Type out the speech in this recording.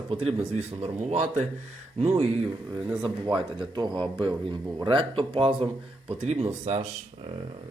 Потрібно, звісно, нормувати. Ну і не забувайте, для того, аби він був ред топазом, потрібно все ж.